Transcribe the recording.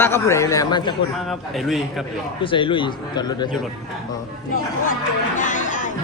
มากับผู้ใดแน่มาจากคน มาครับไอ้ลุยครับ ผู้ใส่ลุยจอดรถเลย อยู่รถ อ๋อ น้องอ้วนตัวใหญ่อ้าย